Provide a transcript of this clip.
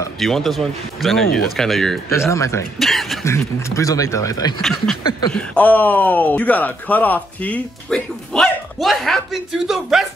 Do you want this one? 'Cause I know you, that's kind of your... That's not my thing. Please don't make that my thing. Oh, you got a cut off tee? Wait, what? What happened to the rest?